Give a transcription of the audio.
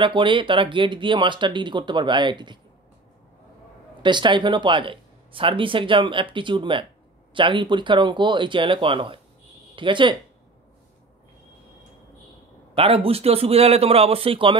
করে তারা গেট দিয়ে মাস্টার ডিগ্রি করতে পারবে আইআইটি থেকে, একটা স্টাইপেন্ডও পাওয়া যায়। Service exam aptitude math, চাকরির পরীক্ষার অঙ্ক এই চ্যানেলে করানো হয়, ঠিক আছে? কারো বুঝতে অসুবিধা হলে তোমরা অবশ্যই কমেন্ট।